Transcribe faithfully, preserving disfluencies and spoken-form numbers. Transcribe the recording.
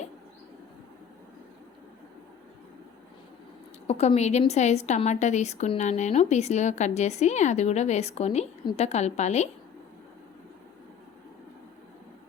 ఒక medium size టమాటా తీసుకున్నాను నేను, పీసులుగా కట్ చేసి అది కూడా వేసుకొని అంతా కలపాలి.